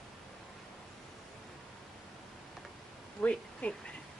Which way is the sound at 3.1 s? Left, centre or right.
Centre.